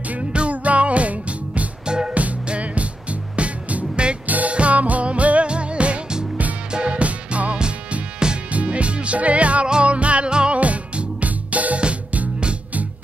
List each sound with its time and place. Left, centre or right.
0.1 s music: right
1.9 s music: right
4.3 s music: right